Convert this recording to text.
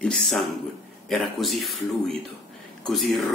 Il sangue era così fluido, così.